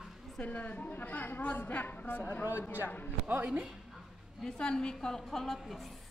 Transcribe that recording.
Salad apa, rojak, rojak. Rojak. Oh, ini? This one we call kolopis.